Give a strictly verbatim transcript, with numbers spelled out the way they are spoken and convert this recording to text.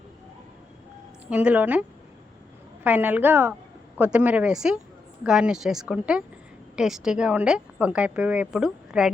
ఇందులోనే ఫైనల్గా కొత్తిమీర వేసి గార్నిష్ చేసుకుంటే టేస్టీగా ఉండే వంకాయ వేపుడు రెడీ.